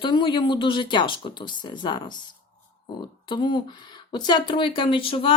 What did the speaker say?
Тому йому дуже тяжко то все зараз. От. Тому оця тройка мечова.